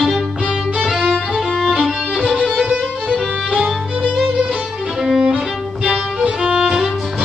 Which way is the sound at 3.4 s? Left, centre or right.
Centre.